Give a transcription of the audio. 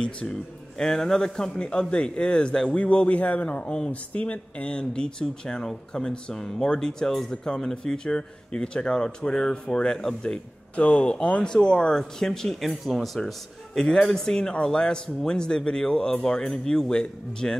DTube. And another company update is that we will be having our own Steemit and DTube channel coming soon. More details to come in the future. You can check out our Twitter for that update. So on to our kimchi influencers. If you haven't seen our last Wednesday video of our interview with Jen.